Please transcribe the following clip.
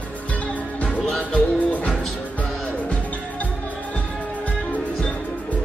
Well, I know how to survive. 'Cause I can.